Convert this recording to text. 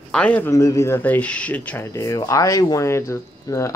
I have a movie that they should try to do. I wanted to.